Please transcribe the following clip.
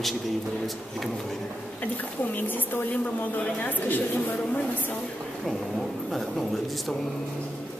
Și de ei vorbesc, adică moldovenii. Adică cum? Există o limbă moldovenească și o limbă română sau? Nu, există un.